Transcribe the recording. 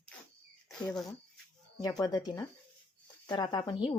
हे बघा या पद्धतीनं. तर आता आपण ही.